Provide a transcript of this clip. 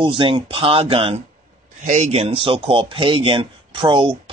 Pagan, so-called pagan, pro.